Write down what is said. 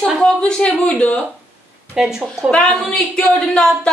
Çok korktuğu şey buydu. Ben çok korktum. Ben bunu ilk gördüğümde hatta.